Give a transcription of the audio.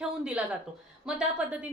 ठेवून दिला जातो. मग त्या पद्धतीने.